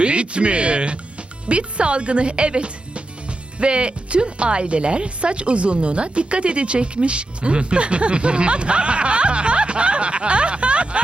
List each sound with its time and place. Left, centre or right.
0.0 s speech: right